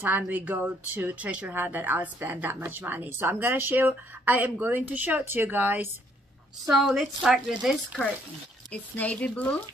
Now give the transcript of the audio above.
Time we go to Treasure Hunt that I'll spend that much money. So I'm gonna show, I am going to show it to you guys. So let's start with this curtain. It's navy blue.